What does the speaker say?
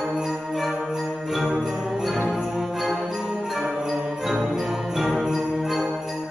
(no speech)